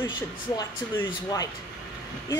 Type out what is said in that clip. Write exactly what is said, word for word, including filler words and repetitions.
Like to lose weight. You